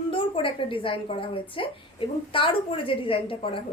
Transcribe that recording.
সুন্দর করে একটা ডিজাইন করা হয়েছে এবং তার উপরে যে ডিজাইনটা করা হয়েছে।